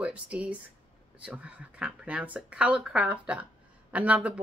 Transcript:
Webster's, I can't pronounce it, Colour Crafter, another